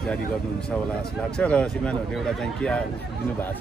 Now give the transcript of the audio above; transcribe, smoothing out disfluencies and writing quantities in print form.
जारी गर्नुहुन्छ होला जस्तो लाग्छ। र श्रीमानहरूले एउटा चाहिँ के दिनुभएको।